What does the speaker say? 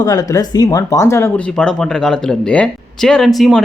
காலத்துல சீமான் பாஞ்சாலங்குறிச்சி படம் பண்ற காலத்துல இருந்து சேரன் சீமான்.